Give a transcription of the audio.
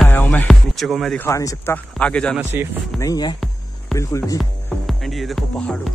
आया हूँ मैं, नीचे को मैं दिखा नहीं सकता, आगे जाना सेफ नहीं है बिल्कुल भी। एंड ये देखो पहाड़ों।